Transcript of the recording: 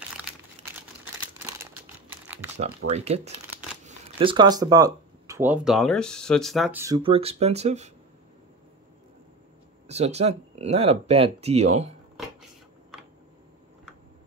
Let's not break it. This cost about $12, so it's not super expensive. So it's not a bad deal.